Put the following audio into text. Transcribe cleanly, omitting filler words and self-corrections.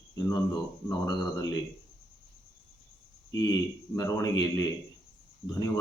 ಇನ್ನೊಂದು ನವನಗರದಲ್ಲಿ. ಈ ಮೆರವಣಿಗೆಯಲ್ಲಿ ಧ್ವನಿ.